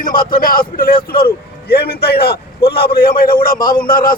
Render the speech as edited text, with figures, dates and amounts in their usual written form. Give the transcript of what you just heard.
మాత్రమే హాస్పిటల్ వేస్తున్నారు. ఏమింతైనా కొల్లాపురం ఏమైనా కూడా మహబూబ్నగర్.